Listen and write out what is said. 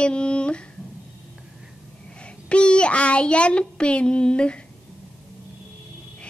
Pin. P-I-N pin.